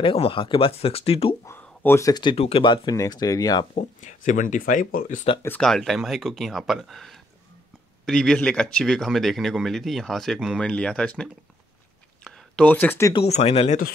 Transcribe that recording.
करेगा। वहाँ के बाद 62 और 62 के बाद फिर नेक्स्ट एरिया आपको 75 और इसका all time high, क्योंकि यहाँ पर प्रीवियसली एक अच्छी वीक हमें देखने को मिली थी, यहाँ से एक मूवमेंट लिया था इसने, तो 62 फाइनल है। तो।